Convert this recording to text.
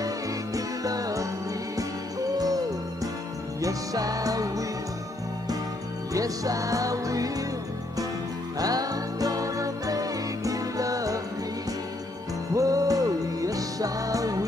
Make you love me. Ooh. Yes, I will. Yes, I will. I'm gonna make you love me. Oh, yes, I will.